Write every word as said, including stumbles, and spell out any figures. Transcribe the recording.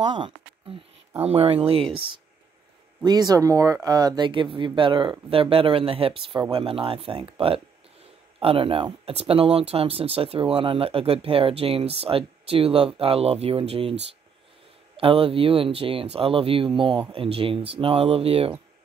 Want. I'm wearing Lee's. Lee's are more, uh, they give you better, they're better in the hips for women, I think. But I don't know. It's been a long time since I threw on a, a good pair of jeans. I do love, I love you in jeans. I love you in jeans. I love you more in jeans. No, I love you.